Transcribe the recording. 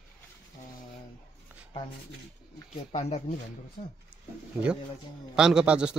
पान के पान्डा पनि भन्दो रहेछ। यो? यसलाई चाहिँ पानको पात जस्तो।